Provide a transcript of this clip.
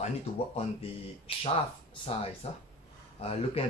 I need to work on the shaft size. Looking at